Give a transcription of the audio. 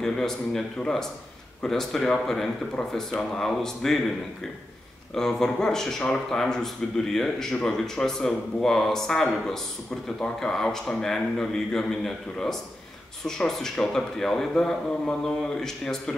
Evangelijos miniatiūras, kurias turėjo parengti profesionalūs dailininkai. Vargu ar XVI amžiaus viduryje Žirovičiuose buvo sąlygos sukurti tokio aukšto meninio lygio miniatiūras. Sušos iškelta prielaida, manau, išties turi.